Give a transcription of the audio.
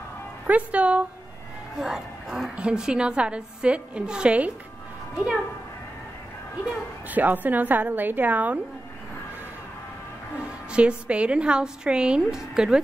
Crystal. Good girl. And she knows how to sit and shake. Lay down. Lay down. She also knows how to lay down. She is spayed and house trained, good with